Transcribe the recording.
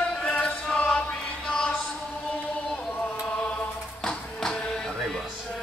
Arriba.